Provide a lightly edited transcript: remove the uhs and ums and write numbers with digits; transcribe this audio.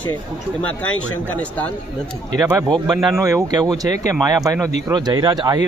છે, એમાં કાંઈ શંકાને સ્થાન નથી. હીરાભાઈ, ભોગ બનનારનું એવું કહેવું છે કે માયાભાઈનો દીકરો જયરાજ આહિર.